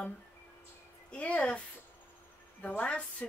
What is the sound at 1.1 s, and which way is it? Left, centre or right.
Speech, left.